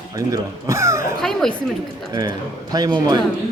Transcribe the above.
안 힘들어. 타이머 있으면 좋겠다. 네, 타이머만.